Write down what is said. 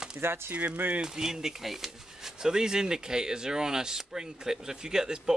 is actually remove the indicators. So these indicators are on a spring clip. So if you get this box